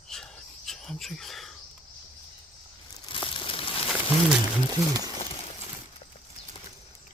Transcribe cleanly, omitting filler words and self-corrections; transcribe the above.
저 안쪽에. 여기는 안.